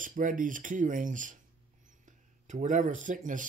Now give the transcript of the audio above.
Spread these keyrings to whatever thickness